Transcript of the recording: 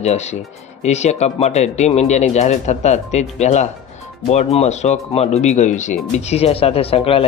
જશે. Asia cup માટે team ઇન્ડિયાની જાહેરાત થતાં તે જ પહેલા બોર્ડમાં શોકમાં ડૂબી ગયું છે. બીસીસીઆઈ સાથે સંકળાયેલા.